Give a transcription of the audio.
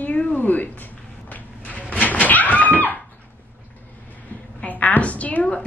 Cute. I asked you